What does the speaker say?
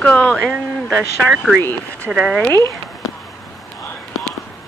In the shark reef today.